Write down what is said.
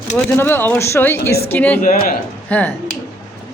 প্রয়োজন হবে অবশ্যই স্ক্রিনে। হ্যাঁ।